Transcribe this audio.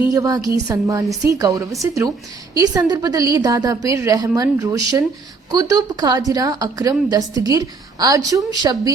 ಆತ್ಮೀಯವಾಗಿ ಸನ್ಮಾನಿಸಿ ಗೌರವಿಸಿದ್ರು. ಈ ಸಂದರ್ಭದಲ್ಲಿ ದಾದಾಪೀರ್, ರೆಹಮಾನ್, ರೋಷನ್, ಕುತುಬ್, ಖಾದಿರ, ಅಕ್ರಮ್, ದಸ್ತಗೀರ್, ಅಜುಮ್, ಶಬ್ಬೀರ್.